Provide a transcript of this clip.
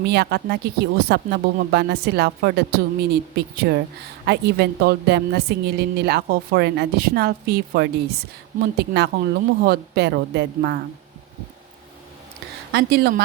Umiyak at nakikiusap na bumaba na sila for the 2-minute picture. I even told them na singilin nila ako for an additional fee for this. Muntik na akong lumuhod pero deadma. Until